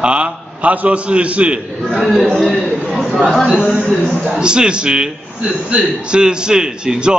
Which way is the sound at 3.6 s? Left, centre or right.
Centre.